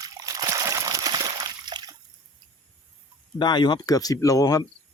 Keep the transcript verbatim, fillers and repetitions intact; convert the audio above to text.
ได้อยู่ครับเกือบสิบโลครับ